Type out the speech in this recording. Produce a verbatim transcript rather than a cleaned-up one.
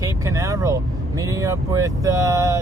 Cape Canaveral, meeting up with uh,